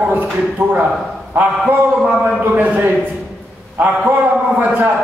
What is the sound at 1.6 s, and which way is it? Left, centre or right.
Speech, centre.